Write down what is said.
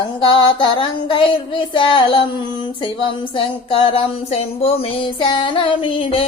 గంగాతరంగైర్విశాలం Shivam Shankaram శంభుమీశానమీడే.